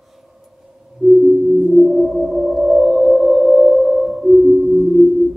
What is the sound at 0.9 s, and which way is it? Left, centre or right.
Music, centre.